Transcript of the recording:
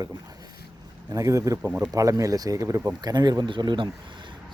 இருக்கும். எனக்கு இது விருப்பம், ஒரு பழமையில் செய்ய விருப்பம். கணவர் வந்து சொல்லிவிடும்.